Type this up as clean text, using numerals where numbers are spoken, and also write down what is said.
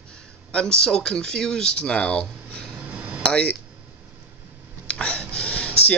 I'm so confused now. See,